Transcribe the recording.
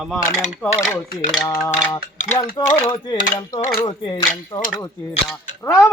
నామమెంతో రుచిరా, ఎంతో రుచి, ఎంతో రుచి, ఎంతో రుచిరా. రామ.